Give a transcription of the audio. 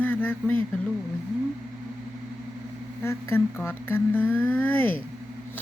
น่ารักแม่กับลูกนะ รักกันกอดกันเลย